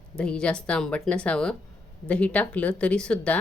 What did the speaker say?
दही जास्त आंबट नसावं. दही टाकलं तरीसुद्धा.